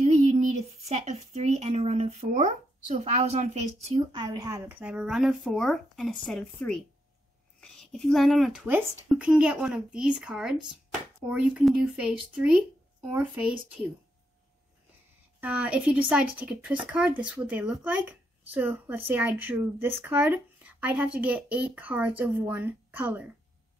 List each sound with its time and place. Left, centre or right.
0.0 s a woman's voice: right; by 13.5 s centre
15.4 s a woman's voice: centre